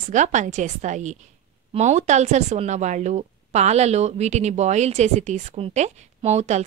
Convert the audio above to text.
గా పనిచేస్తాయి. Mouth ulcers ఉన్నవాళ్ళు పాలలో వీటిని బాయిల్ చేసి తీసుకుంటే మౌత్